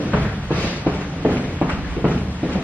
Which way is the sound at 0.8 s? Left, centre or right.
Right.